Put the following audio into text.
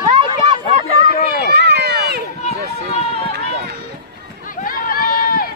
Vai Pietro! Dai!